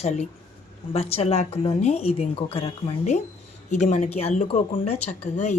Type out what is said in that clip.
బచ్చలాకులోనే ఇది ఇంకొక రకం అండి. ఇది మనకి అల్లుకోకుండా చక్కగా.